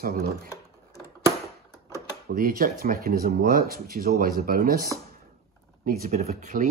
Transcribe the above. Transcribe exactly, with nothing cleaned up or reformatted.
Let's have a look. Well, the eject mechanism works, which is always a bonus. Needs a bit of a clean.